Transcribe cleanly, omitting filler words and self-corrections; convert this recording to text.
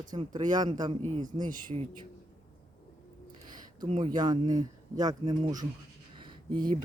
Цим трояндам і знищують. Тому я ніяк не можу її.